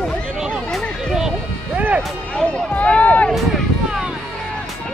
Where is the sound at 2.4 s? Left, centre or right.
Left.